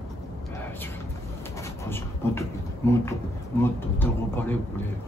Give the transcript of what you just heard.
もっともっともっとタコパレくれ。